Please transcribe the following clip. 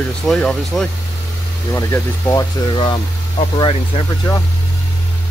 Previously, obviously, you want to get this bike to operating temperature.